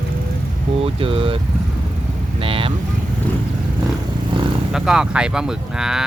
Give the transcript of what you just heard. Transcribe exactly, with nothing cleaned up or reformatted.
ปูจืด แหนม แล้วก็ไข่ปลาหมึกนะ